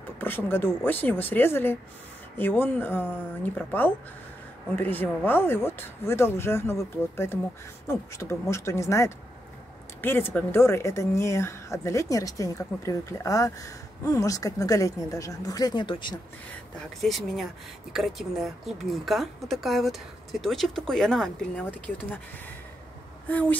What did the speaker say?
В прошлом году осенью его срезали, и он не пропал, он перезимовал и вот выдал уже новый плод. Поэтому, ну, чтобы, может, кто не знает, перец и помидоры — это не однолетние растения, как мы привыкли, а, ну, можно сказать, многолетние даже, двухлетние точно. Так, здесь у меня декоративная клубника, вот такая вот, цветочек такой, и она ампельная, вот такие вот она.